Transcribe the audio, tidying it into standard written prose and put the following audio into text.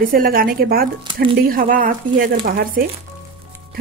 इसे लगाने के बाद ठंडी हवा आती है अगर बाहर से।